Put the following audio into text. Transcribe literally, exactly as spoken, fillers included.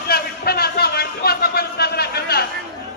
विठ्ठलाचा वाढदिवस आपण साजरा करतात.